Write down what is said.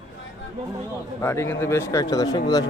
বাড়ি কিন্তু বেশ কয়েকটা দর্শক বোঝা।